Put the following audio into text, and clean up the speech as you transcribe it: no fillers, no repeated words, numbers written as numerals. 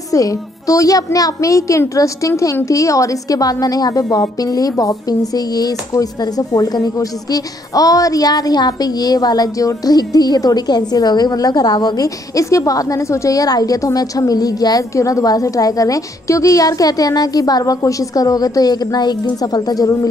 से। तो ये अपने आप में एक इंटरेस्टिंग थिंग थी। और इसके बाद मैंने यहाँ पे बॉब पिन ली, बॉब पिन से ये इसको इस तरह से फोल्ड करने की कोशिश की और यार यहाँ पे ये वाला जो ट्रिक थी ये थोड़ी कैंसिल हो गई, मतलब ख़राब हो गई। इसके बाद मैंने सोचा यार आइडिया तो हमें अच्छा मिल ही गया है, क्यों ना दोबारा से ट्राई करें, क्योंकि यार कहते हैं ना कि बार बार कोशिश करोगे तो एक ना एक दिन सफलता जरूर मिले।